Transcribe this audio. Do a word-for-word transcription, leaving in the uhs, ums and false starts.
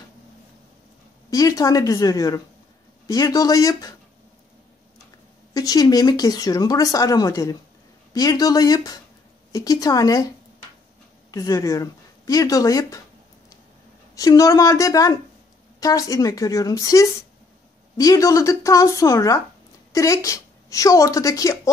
Bir tane düz örüyorum. Bir dolayıp üç ilmeğimi kesiyorum. Burası ara modelim. Bir dolayıp iki tane düz örüyorum. Bir dolayıp, şimdi normalde ben ters ilmek örüyorum. Siz bir doladıktan sonra direkt şu ortadaki